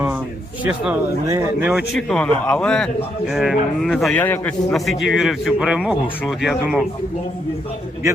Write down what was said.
Чесно, неочікувано, але не знаю, я якось настільки вірив в цю перемогу, що от я думав. Я